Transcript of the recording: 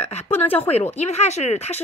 不能叫贿赂，因为他是。